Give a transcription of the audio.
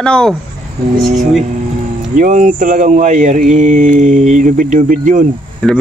Ano? Yung talagang wire, ilubid-lubid yun.